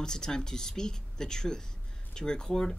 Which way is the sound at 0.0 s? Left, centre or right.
Centre.